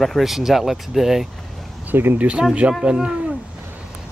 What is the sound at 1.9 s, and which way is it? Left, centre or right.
Speech, right.